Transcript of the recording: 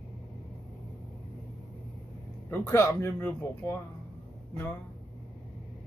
ဒုက္ခအမျိုးမျိုးပေါ့ကွာနော်။